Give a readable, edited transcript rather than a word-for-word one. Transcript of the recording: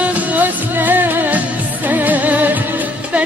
Özlerse.